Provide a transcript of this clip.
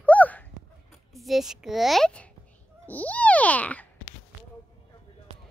Whew. Is this good? Yeah.